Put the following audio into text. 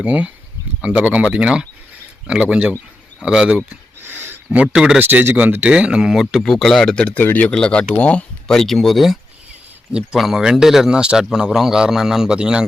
இருக்கும். அந்த பக்கம் பார்த்திங்கன்னா நல்லா கொஞ்சம், அதாவது மொட்டு விடுற ஸ்டேஜுக்கு வந்துட்டு நம்ம மொட்டு பூக்களை அடுத்தடுத்த வீடியோக்களில் காட்டுவோம் பறிக்கும்போது. இப்போ நம்ம வெண்டையிலேருந்து தான் ஸ்டார்ட் பண்ண போகிறோம். காரணம் என்னன்னு பார்த்தீங்கன்னா,